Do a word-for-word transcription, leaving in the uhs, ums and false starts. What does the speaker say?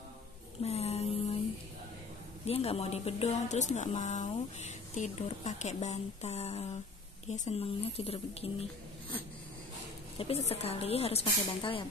Bangun. Dia nggak mau dibedong, terus nggak mau tidur pakai bantal. Dia senangnya tidur begini. Tapi sesekali harus pakai bantal ya.